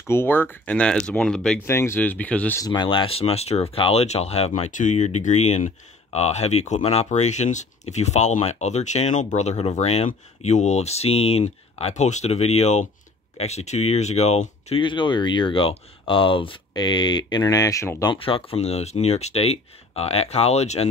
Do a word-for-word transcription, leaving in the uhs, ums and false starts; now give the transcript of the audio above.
Schoolwork, and that is one of the big things, is because this is my last semester of college. I'll have my two-year degree in uh, heavy equipment operations. If you follow my other channel, Brotherhood of Ram, you will have seen I posted a video actually two years ago, two years ago or a year ago, of a international dump truck from the New York State uh, at college, and